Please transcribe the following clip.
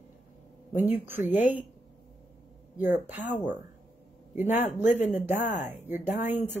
When you create your power, you're not living to die. You're dying to